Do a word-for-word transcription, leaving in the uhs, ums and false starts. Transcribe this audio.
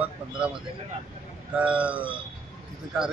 पंधरामध्ये का तिथं कार्य.